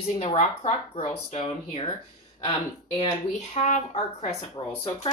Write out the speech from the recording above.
Using the Rockcrok Grillstone here, and we have our crescent roll. So